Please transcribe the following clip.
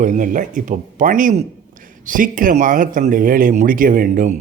இல்லை. இப்போ பணி சீக்கிரமாக தன்னுடைய வேலையை முடிக்க வேண்டும்.